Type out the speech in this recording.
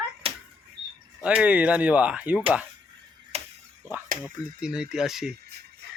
अय राणी वा, येऊ का? वा, आपली ती नाही ती अशी.